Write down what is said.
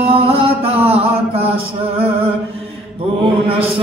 Ta acasă. Bună.